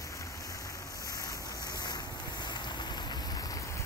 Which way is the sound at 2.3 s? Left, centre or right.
Left.